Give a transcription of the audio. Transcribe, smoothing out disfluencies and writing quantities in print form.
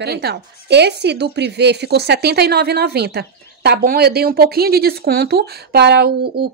Então, esse do Privé ficou R$ 79,90, tá bom? Eu dei um pouquinho de desconto para o